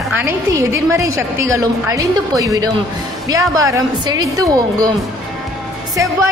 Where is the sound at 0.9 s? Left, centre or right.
Centre.